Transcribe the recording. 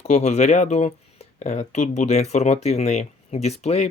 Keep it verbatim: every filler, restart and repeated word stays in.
Заряду. Е, Тут буде інформативний дисплей.